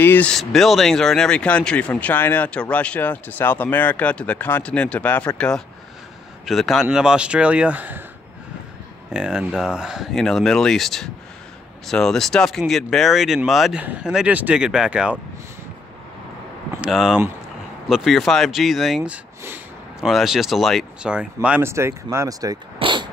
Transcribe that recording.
These buildings are in every country, from China to Russia to South America to the continent of Africa to the continent of Australia and, you know, the Middle East. So this stuff can get buried in mud and they just dig it back out. Look for your 5G things. Or that's just a light, sorry. My mistake, my mistake.